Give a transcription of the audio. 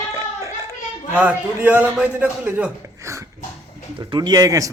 હા, સ્ટુડિયો વાળામાંથી ન ખુલે જો. તો ટુડિયા કઈ.